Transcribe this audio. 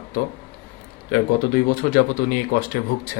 তো গত 2 বছর যাবত উনি এই কষ্টে ভুগছেন।